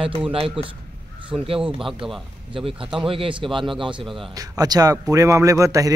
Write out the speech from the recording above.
है तो वो नहीं कुछ सुन के वो भाग गवा। जब ये ख़त्म हो गया इसके बाद में गांव से भगा है। अच्छा, पूरे मामले पर तहरीर।